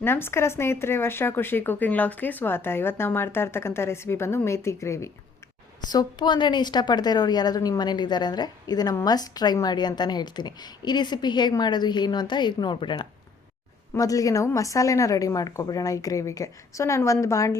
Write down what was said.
ನಮಸ್ಕಾರ ಸ್ನೇಹಿತರೆ, ವರ್ಷ ಖುಷಿ ಕುಕಿಂಗ್ ವ್ಲಾಗ್ಸ್ಗೆ ಸ್ವಾಗತ. ಇವತ್ತು ನಾವು ಮಾಡ್ತಾ ಇರ್ತಕ್ಕಂಥ ರೆಸಿಪಿ ಬಂದು ಮೇಥಿ ಗ್ರೇವಿ. ಸೊಪ್ಪು ಅಂದ್ರೇ ಇಷ್ಟಪಡದೇ ಇರೋರು ಯಾರಾದರೂ ನಿಮ್ಮ ಮನೇಲಿ ಇದ್ದಾರೆ ಅಂದರೆ ಇದನ್ನು ಮಸ್ಟ್ ಟ್ರೈ ಮಾಡಿ ಅಂತಲೇ ಹೇಳ್ತೀನಿ. ಈ ರೆಸಿಪಿ ಹೇಗೆ ಮಾಡೋದು ಏನು ಅಂತ ಈಗ ನೋಡ್ಬಿಡೋಣ. ಮೊದಲಿಗೆ ನಾವು ಮಸಾಲೆನ ರೆಡಿ ಮಾಡ್ಕೊಬಿಡೋಣ ಈ ಗ್ರೇವಿಗೆ. ಸೊ ನಾನು ಒಂದು ಬಾಣಲಿ.